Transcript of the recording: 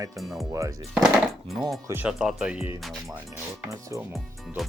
Майте на увазі. Ну, хоча тата є і нормальні. От на цьому. До.